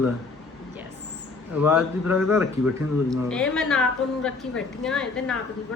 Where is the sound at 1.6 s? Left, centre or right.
Centre.